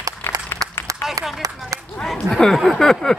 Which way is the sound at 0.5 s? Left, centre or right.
Left.